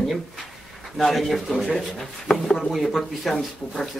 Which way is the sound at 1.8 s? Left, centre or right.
Centre.